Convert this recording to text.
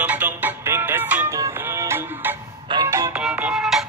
Vem, desce o bumbum, vai com o bumbum.